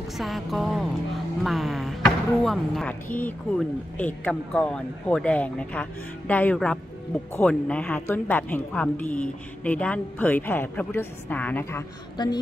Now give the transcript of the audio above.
ซ่าก็ มาร่วมงานที่คุณเอกกำกรโพแดงนะคะ ได้รับบุคคลนะคะต้นแบบแห่งความดีในด้านเผยแผ่พระพุทธศาสนานะคะ ตอนนี้